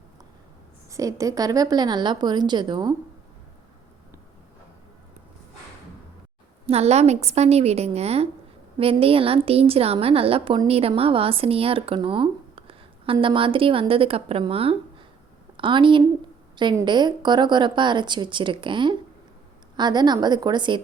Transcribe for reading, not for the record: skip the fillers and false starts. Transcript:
சேர்த்து கருவேப்பிலை நல்லா பொரிஞ்சதும் நல்லா மிக்ஸ் பண்ணி விடுங்க. வெந்தயம்லாம் தீஞ்சிராமல் நல்லா பொன்னிறமாக வாசனையாக இருக்கணும். அந்த மாதிரி வந்ததுக்கப்புறமா ஆனியன் 2 கொர கொரப்பாக அரைச்சி வச்சுருக்கேன். அதை நம்ம அது கூட சேர்த்து.